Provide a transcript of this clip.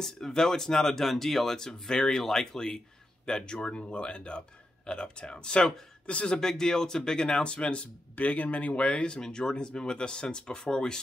Though it's not a done deal, it's very likely that Jordan will end up at Uptown. So this is a big deal. It's a big announcement. It's big in many ways. I mean, Jordan has been with us since before we